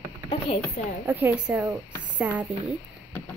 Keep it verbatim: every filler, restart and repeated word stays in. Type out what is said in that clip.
Okay, so. Okay, so Savvy.